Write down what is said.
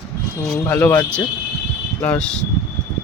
ভালো বাজছে। প্লাস।